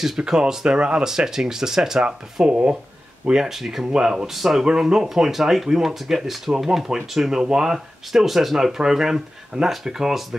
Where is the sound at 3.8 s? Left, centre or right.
Centre.